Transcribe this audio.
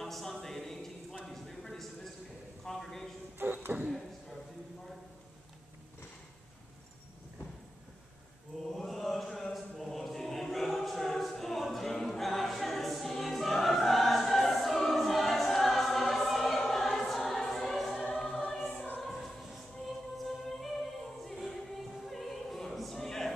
On Sunday in 1820, so they were pretty sophisticated. Congregation. Okay, start the part. Oh, the transporting rapture, Good. Okay.